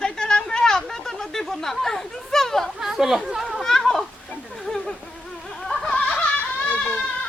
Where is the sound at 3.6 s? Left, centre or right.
Centre.